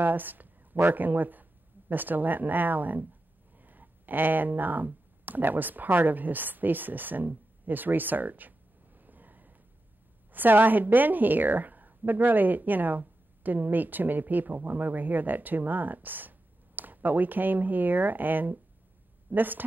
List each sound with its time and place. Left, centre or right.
0.0 s a woman's voice: right